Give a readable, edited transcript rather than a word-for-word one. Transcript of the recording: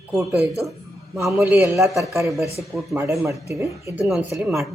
ಕೂಟು ಇದು. ಮಾಮೂಲಿ ಎಲ್ಲ ತರಕಾರಿ ಬೆರೆಸಿ ಕೂಟು ಮಾಡೇ ಮಾಡ್ತೀವಿ. ಇದನ್ನೊಂದ್ಸಲಿ ಮಾಡಿ.